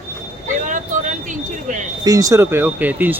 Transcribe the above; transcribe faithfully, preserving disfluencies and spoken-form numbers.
ते वाला तोरण तीनशे रुपये. तीनशे रुपये, ओके. तीनशे.